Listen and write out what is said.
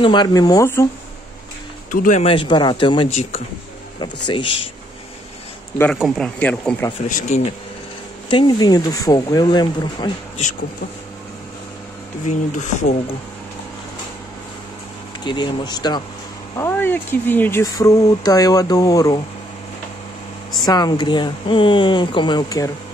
No Mar Mimoso, tudo é mais barato, é uma dica para vocês. Agora comprar, quero comprar fresquinha. Tem vinho do fogo, eu lembro. Ai, desculpa. Vinho do fogo. Queria mostrar. Ai, que vinho de fruta, eu adoro. Sangria. Como eu quero.